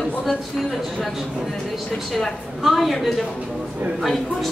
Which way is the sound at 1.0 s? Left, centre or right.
Centre.